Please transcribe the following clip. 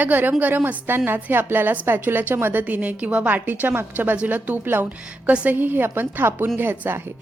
गरम गरम असतानाच हे आपल्याला स्पॅच्युलाच्या मदतीने किंवा वाटीच्या मागच्या बाजूला तूप लावून कसंही हे आपण थापून घ्यायचं आहे.